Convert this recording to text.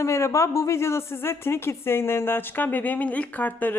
Merhaba, bu videoda size Tiny Kids yayınlarından çıkan bebeğimin ilk kartları.